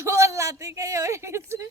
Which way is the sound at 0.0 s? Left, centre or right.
Right.